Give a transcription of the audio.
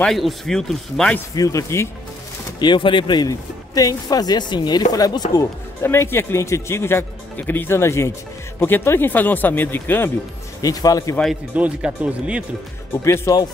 Mais os filtros, mais filtro aqui. E eu falei pra ele, tem que fazer assim. Ele foi lá e buscou. Também que é cliente antigo, já acredita na gente. Porque toda que a gente faz um orçamento de câmbio, a gente fala que vai entre 12 e 14 litros, o pessoal